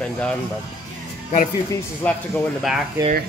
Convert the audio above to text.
Been done, but got a few pieces left to go in the back here.